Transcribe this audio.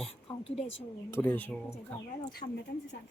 ของ Today Show Today Show จะบอกว่าเราทำมาตั้งแต่